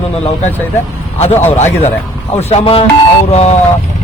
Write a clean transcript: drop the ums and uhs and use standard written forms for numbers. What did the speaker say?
ಕಾನೂನಲ್ಲಿ ಅವಕಾಶ ಇದೆ, ಅದು ಅವ್ರು ಆಗಿದ್ದಾರೆ. ಅವ್ರ ಶ್ರಮ, ಅವರ.